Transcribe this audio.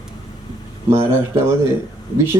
महाराष्ट्रामध्ये विशेष.